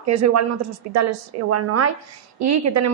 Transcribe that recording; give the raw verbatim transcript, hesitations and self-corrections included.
Que eso igual en otros hospitales igual no hay, y que tenemos.